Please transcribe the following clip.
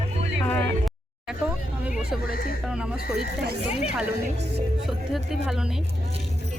আর দেখো আমি বসে পড়েছি, কারণ আমার শরীরটা একদমই ভালো নেই, সত্যি সত্যি ভালো নেই।